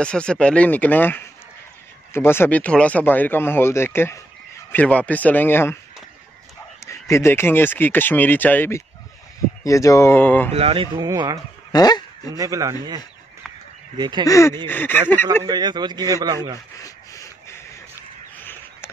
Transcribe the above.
असर से पहले ही निकले हैं, तो बस अभी थोड़ा सा बाहर का माहौल देख के फिर वापस चलेंगे हम। फिर देखेंगे इसकी कश्मीरी चाय भी। ये जो पिलानी तू हैं, तुमने पिलानी है, देखेंगे नहीं कैसे पिलाऊंगा, ये सोच के मैं पिलाऊंगा।